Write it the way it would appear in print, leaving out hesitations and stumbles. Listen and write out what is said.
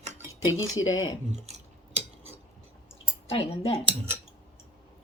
대기실에 딱 있는데.